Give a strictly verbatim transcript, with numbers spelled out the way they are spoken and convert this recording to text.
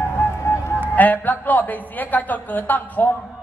แอบลักลอบได้เสียกันจนเกิดตั้งท้อง